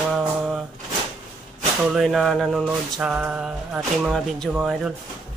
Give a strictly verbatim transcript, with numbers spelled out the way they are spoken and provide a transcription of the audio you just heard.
Mga patuloy na nanonood sa ating mga video mga idol.